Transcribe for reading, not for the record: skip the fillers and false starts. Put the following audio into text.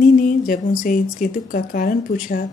ने जब उनसे इसके दुख का कारण पूछा।